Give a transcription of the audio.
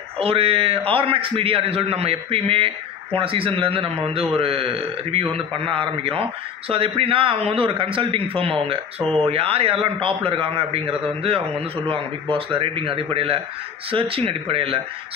ஒரு ஆர்மேக்ஸ் மீடியா அப்படின்னு சொல்லிட்டு நம்ம எப்பயுமே போன சீசன்லேருந்து நம்ம வந்து ஒரு ரிவ்யூ வந்து பண்ண ஆரம்பிக்கிறோம். ஸோ அது எப்படின்னா, அவங்க வந்து ஒரு கன்சல்டிங் ஃபர்ம் அவங்க. ஸோ யார் யாரெல்லாம் டாப்பில் இருக்காங்க அப்படிங்கிறத வந்து அவங்க வந்து சொல்லுவாங்க பிக் பாஸில் ரேட்டிங் அடிப்படையில், சர்ச்சிங் அடிப்படையில்.